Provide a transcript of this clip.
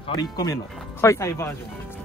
これ1個目の小さいバージョン。